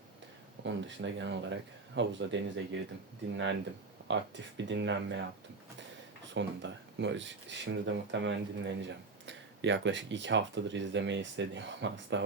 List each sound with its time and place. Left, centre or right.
0.6 s speech: right
6.2 s speech: right